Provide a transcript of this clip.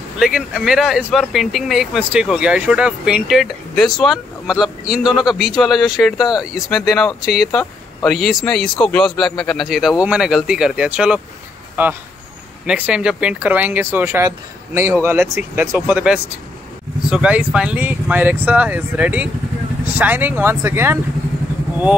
लेकिन मेरा इस बार पेंटिंग में एक मिस्टेक हो गया। I should have painted this one, मतलब इन दोनों का बीच वाला जो शेड था इसमें देना चाहिए था और ये इसमें इसको ग्लॉस ब्लैक में करना चाहिए था, वो मैंने गलती कर दिया। चलो नेक्स्ट टाइम जब पेंट करवाएंगे सो शायद नहीं होगा। Let's see, let's hope for the best. So guys finally my Rexa is ready, shining once again. वो।